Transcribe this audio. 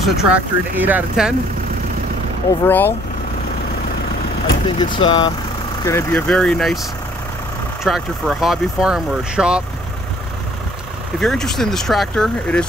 The tractor an 8 out of 10 overall. I think it's going to be a very nice tractor for a hobby farm or a shop. If you're interested in this tractor, it is